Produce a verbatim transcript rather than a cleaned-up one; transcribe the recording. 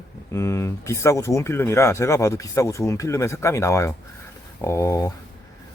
음, 비싸고 좋은 필름이라 제가 봐도 비싸고 좋은 필름의 색감이 나와요. 어,